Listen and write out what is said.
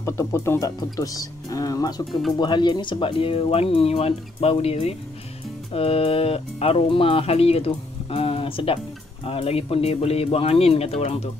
Potong-potong tak putus. Mak suka bubur halia ni sebab dia wangi, bau dia ni. Aroma halia tu. Sedap. Lagipun dia boleh buang angin kata orang tu.